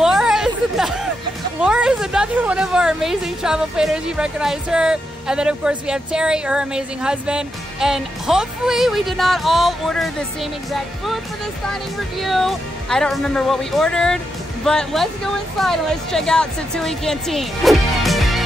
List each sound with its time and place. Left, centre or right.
0.0 s a sound: centre
1.6 s a woman's voice: centre
12.2 s a woman's voice: centre